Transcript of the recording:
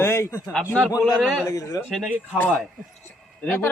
আপনার পোলারে সে নাকি খাওয়ায়।